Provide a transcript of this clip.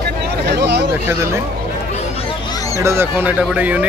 ଆପଣଙ୍କୁ ମୁଇଁ ଦେଖେଇଦେଲି। ଏଇଟା ଦେଖୁନ୍, ଏଇଟା ଗୋଟେ ୟୁନିକ୍।